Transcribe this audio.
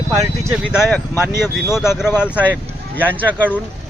पार्टीचे विधायक माननीय विनोद अग्रवाल साहेब यांच्याकडून.